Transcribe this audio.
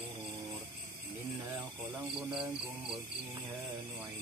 Minha khalaqnakum wa fiha.